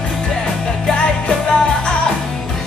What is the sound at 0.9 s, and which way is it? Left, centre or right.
Music, left.